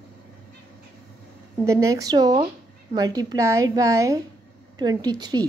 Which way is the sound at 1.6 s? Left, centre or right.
Centre.